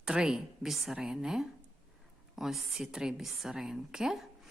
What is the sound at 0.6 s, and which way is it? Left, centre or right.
A woman's voice, centre.